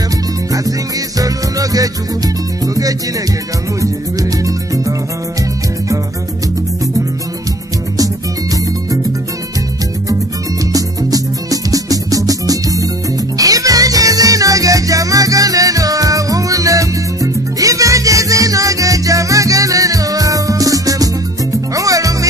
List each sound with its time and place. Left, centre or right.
1.2 s music: right
10.7 s music: right